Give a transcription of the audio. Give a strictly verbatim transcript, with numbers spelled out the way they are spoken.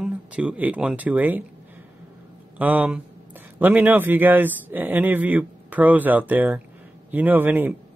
two eight one two eight. Um, let me know if you guys, any of you pros out there, you know of any.